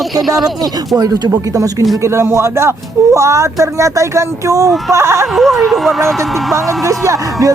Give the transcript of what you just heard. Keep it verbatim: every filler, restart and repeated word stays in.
Ke darat nih. Wah, itu coba kita masukin dulu ke dalam wadah. Wah, ternyata ikan cupang. Wah, itu warnanya cantik banget guys ya. Lihat.